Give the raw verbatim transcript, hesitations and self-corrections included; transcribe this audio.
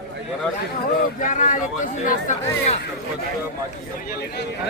वराड खुर्द गावाचे सरपंच, माजी सरपंच.